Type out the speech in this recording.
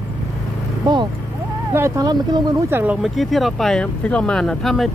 บอก แล้วไอ้ทางลัดเมื่อกี้เราไม่รู้จักหรอกเมื่อกี้ที่เราไปที่เรามาน่ะถ้าไม่